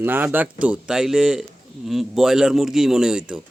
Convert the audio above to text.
না ডাকতো তাইলে ব্রয়লার মুরগি মনে হইতো।